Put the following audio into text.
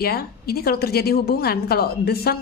Ya, ini kalau terjadi hubungan, kalau The Sun.